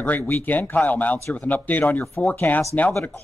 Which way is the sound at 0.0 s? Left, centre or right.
Left.